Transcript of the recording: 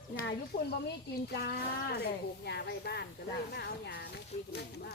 หญ้ายุพุ่นบ่มีกินจ้า ได้ปลูกหญ้าไว้บ้านก็เลยมาเอาหญ้าแม่ชีก็เลยมา